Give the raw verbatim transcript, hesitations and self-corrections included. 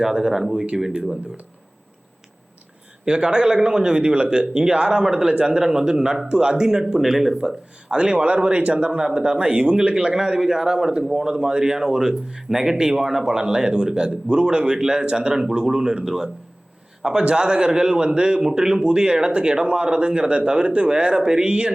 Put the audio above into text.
ஜாதகர் அனுபவிக்க வேண்டியது வந்துவிடும். இதில் கடக லக்னம் கொஞ்சம் விதிவிலக்கு. இங்கே ஆறாம் இடத்துல சந்திரன் வந்து நட்பு அதிநட்பு நிலையில் இருப்பார். அதுலேயும் வளர்வரை சந்திரனா இருந்துட்டார்னா இவங்களுக்கு லக்னாதிபதி ஆறாம் இடத்துக்கு போனது மாதிரியான ஒரு நெகட்டிவான பலன்லாம் எதுவும் இருக்காது. குருவோட வீட்டில் சந்திரன் குளுகுளுன்னு இருந்துருவார். அப்போ ஜாதகர்கள் வந்து முற்றிலும் புதிய இடத்துக்கு இடம் மாறுறதுங்கிறத தவிர்த்து வேற பெரிய